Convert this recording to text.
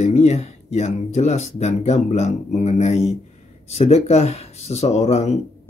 Taimiyah yang jelas dan gamblang mengenai sedekah seseorang.